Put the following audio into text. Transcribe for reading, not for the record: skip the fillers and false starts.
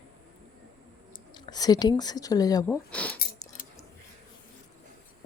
সেটিংসে চলে যাব।